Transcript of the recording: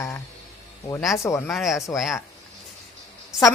โหน่าสวนมากเลยอะสวยอะ